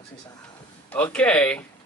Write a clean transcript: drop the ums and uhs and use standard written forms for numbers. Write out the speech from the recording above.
Oke.